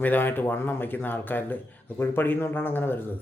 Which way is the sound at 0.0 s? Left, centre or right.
Left.